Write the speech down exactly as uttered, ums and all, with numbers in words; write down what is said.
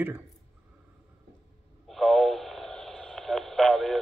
Calls. That's about it.